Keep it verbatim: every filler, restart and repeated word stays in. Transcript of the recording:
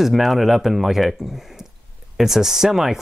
Is mounted up in like a, it's a semi.